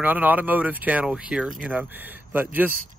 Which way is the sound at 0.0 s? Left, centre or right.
Right.